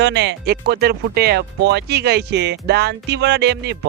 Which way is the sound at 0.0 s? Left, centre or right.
Right.